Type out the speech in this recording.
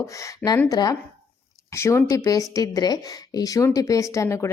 ನಂತರ ಶುಂಠಿ ಪೇಸ್ಟ್ ಇದ್ದರೆ ಈ ಶುಂಠಿ ಪೇಸ್ಟನ್ನು ಕೂಡ.